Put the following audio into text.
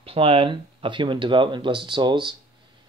plan of human development, blessed souls.